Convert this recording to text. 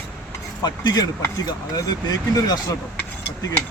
പട്ടികയാണ്, പട്ടിക, അതായത് തേക്കിന്റെ ഒരു കഷ്ണം കേട്ടോ, പട്ടികയാണ്.